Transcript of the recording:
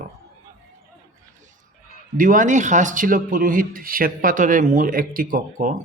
দিওয়ানি খাস ছিল পুরোহিত শ্বেতপাথরের মূল একটি কক্ষ।